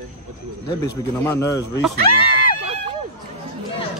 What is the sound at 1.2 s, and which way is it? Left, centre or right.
Speech, centre.